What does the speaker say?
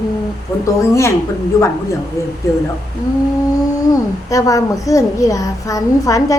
ฝนตกแฮงๆ เพิ่นอยู่บ้านผู้เดียวเลยเจอแล้ว แต่ว่าเมื่อคืนอีหล่าฝัน ฝันจั